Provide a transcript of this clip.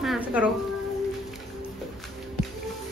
Nah, Sekarang.